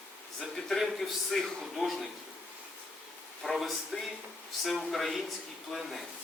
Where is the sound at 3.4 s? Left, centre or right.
Centre.